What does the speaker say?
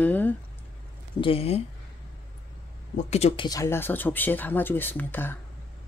이제 먹기 좋게 잘라서 접시에 담아주겠습니다.